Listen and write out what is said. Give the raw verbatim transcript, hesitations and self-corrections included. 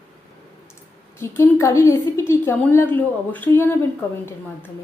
Chicken curry রেসিপিটি কেমন লাগলো অবশ্যই জানাবেন কমেন্টের মাধ্যমে।